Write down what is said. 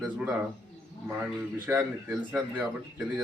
కూడా మా విషయాన్ని తెలిసింది కాబట్టి.